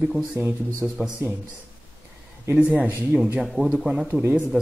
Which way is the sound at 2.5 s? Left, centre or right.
Centre.